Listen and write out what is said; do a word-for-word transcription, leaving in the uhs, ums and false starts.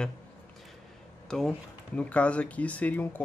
Então, no caso aqui seria um